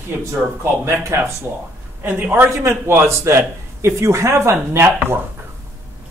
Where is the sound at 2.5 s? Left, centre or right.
Right.